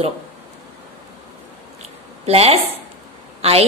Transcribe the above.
Plus I.